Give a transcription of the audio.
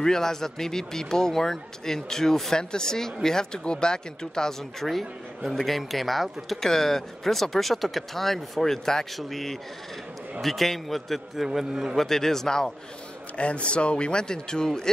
Realized that maybe people weren't into fantasy. We have to go back in 2003 when the game came out. Prince of Persia took a time before it actually became what it is now. And so we went into